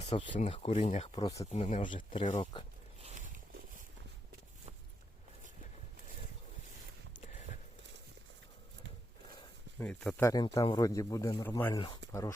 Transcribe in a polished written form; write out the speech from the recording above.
Собственних коріннях просить мене вже 3 роки. Ну і татарин там вроді буде нормально. Пару.